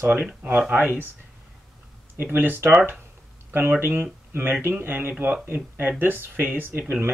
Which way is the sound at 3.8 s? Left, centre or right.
Right.